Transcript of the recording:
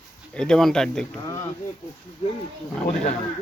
এটা মান টাইট দেখতো।